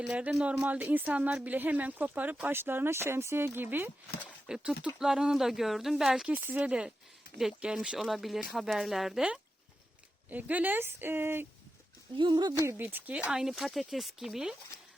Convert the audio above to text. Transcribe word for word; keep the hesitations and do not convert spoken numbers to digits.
Normalde insanlar bile hemen koparıp başlarına şemsiye gibi tuttuklarını da gördüm. Belki size de denk gelmiş olabilir haberlerde. Gölez e, yumru bir bitki, aynı patates gibi.